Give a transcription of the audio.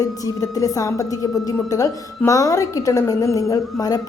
ജീവിതത്തിലെ സാമ്പത്തിക ബുദ്ധിമുട്ടുകൾ മാറിക്കിട്ടണമെന്നും നിങ്ങൾ.